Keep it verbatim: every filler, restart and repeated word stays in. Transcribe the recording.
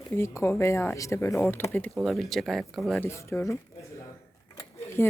Vico veya işte böyle ortopedik olabilecek ayakkabılar istiyorum. Yine.